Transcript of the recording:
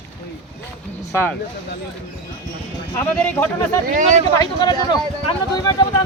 Sir, আমাদের এই ঘটনা স্যার ভিন্ন দিকে বাহিত করার জন্য আমরা 2 মাস যাবত।